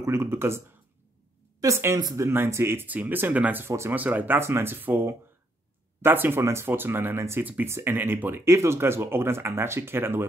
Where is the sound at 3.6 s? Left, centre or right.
Right.